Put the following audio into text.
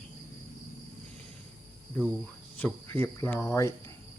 ดูสุกเรียบร้อย